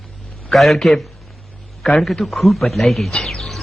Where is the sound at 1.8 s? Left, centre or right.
Centre.